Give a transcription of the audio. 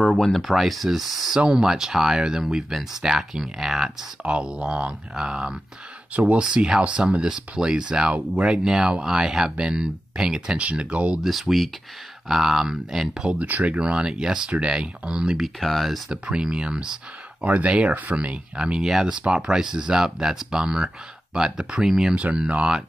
When the price is so much higher than we've been stacking at all along. So we'll see how some of this plays out. Right now, I have been paying attention to gold this week and pulled the trigger on it yesterday only because the premiums are there for me. I mean, yeah, the spot price is up. That's bummer. But the premiums are not